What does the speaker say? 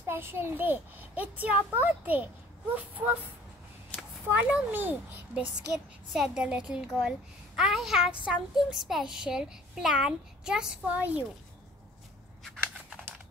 Special day. It's your birthday. Woof woof. Follow me, Biscuit, said the little girl. I have something special planned just for you.